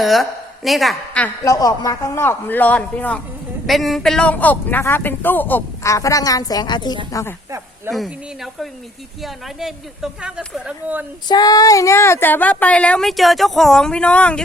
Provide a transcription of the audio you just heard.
อ นี่ค่ะ อ่ะ เราออกมาข้างนอกมันร้อนพี่น้อง เป็นโรงอบนะคะ เป็นตู้อบพลังงานแสงอาทิตย์เนาะค่ะ แบบแล้วที่นี่เนาะก็ยังมีที่เที่ยวเนาะเนี่ยอยู่ตรงข้ามกับสวนองุ่น ใช่เนี่ย แต่ว่าไปแล้วไม่เจอเจ้าของพี่น้อง